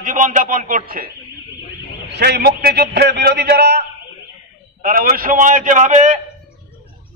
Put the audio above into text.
জীবনযাপন করছে। সেই মুক্তিযুদ্ধের বিরোধী যারা, তারা ওই সময় যেভাবে